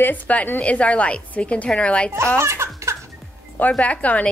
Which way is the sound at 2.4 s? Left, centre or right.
Right.